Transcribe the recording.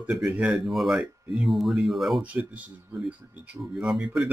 Up your head and you were like, you really were like, oh shit, this is really freaking true. You know what I mean? Put it